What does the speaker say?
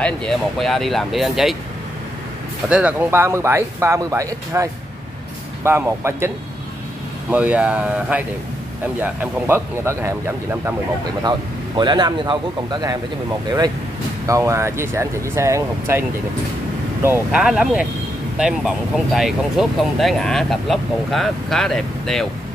Anh chị một quay A đi làm đi anh chị. Và thế là con 37 37 X2 3139 12 triệu. Em giờ em không bớt nhưng tới cái hàng giảm chị 511 triệu mà thôi. 10 5 nhưng thôi, cuối cùng tới cái hàng để cho 11 triệu đi. Còn chia sẻ anh chị chiếc xe hụt xe anh chị này. Đồ khá lắm nghe. Tem bọng không trầy, không sốt, không té ngã, cặp lốc còn khá khá đẹp đều.